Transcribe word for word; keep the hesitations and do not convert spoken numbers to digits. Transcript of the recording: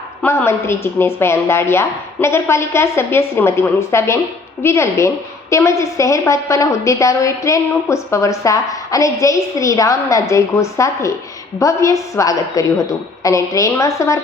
મહામંત્રી જિજ્ઞેશભાઈ અંદાડિયા, નગરપાલિકા સભ્ય શ્રીમતી મનીષાબેન, વિરલબેન તેમજ શહેર ભાજપાના હોદ્દેદારોએ ટ્રેનનું પુષ્પવર્ષા અને જય શ્રી રામના જયઘોષ સાથે ભવ્ય સ્વાગત કર્યું હતું અને ટ્રેનમાં સવાર.